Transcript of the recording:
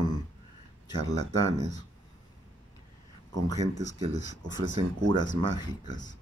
Charlatanes, con gentes que les ofrecen curas mágicas.